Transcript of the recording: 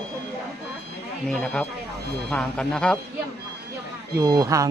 นี่นะครับ อยู่ห่างกันนะครับ เยี่ยมค่ะเยี่ยมมาก อยู่ห่าง